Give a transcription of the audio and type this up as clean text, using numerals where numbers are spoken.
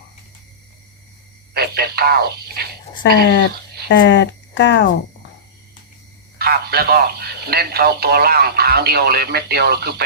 889 889 ครับ แล้วก็เน้นสองตัวล่างหางเดียวเลยเม็ดเดียวคือ